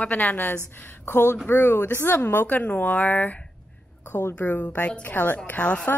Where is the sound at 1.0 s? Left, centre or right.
Left.